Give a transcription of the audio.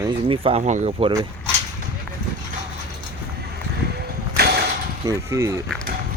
นี่สิมีฟ้าฮ้องกับโพดเว้ย นี่คือ